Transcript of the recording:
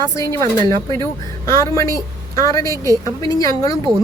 Class കഴിഞ്ഞ് വന്നല്ലോ. അപ്പോൾ ഒരു 6 മണി 6:30-ഒക്കെ. അപ്പോൾ പിന്നെ ഞങ്ങളും പോന്നു.